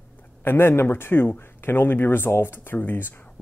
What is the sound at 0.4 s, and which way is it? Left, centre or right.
Speech, left.